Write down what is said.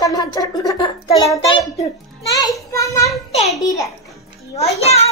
मैं इसका नाम टेडी रखती हूँ।